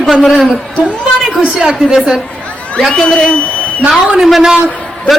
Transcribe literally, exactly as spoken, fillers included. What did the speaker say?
ಬಂದ್ರೆ ನಮಗೆ ತುಂಬಾನೇ ಖುಷಿ ಆಗ್ತಿದೆ ಸರ್. ಯಾಕೆಂದ್ರೆ ನಾವು ನಿಮ್ಮನ್ನ.